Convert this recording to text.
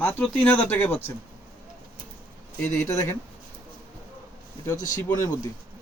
মাত্র 3000 টাকায় পাচ্ছেন। এই যে এটা দেখেন, এটা হচ্ছে শিপনের মধ্যে।